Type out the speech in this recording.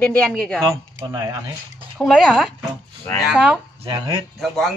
Đen đen kia kìa. Không, con này ăn hết. Không lấy hả? Không. Sao? Rang hết.